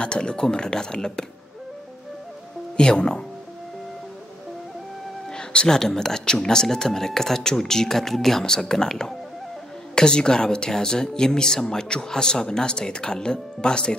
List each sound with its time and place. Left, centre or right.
0.0 s speech: left
2.8 s speech: left
5.3 s music: left
5.7 s speech: centre